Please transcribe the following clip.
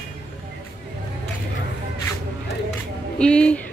I